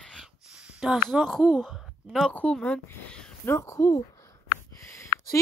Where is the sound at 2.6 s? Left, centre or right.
Centre.